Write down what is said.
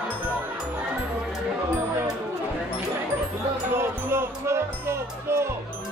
Slow, slow, slow, slow, slow.